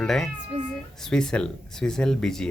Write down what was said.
Swizzle BGL.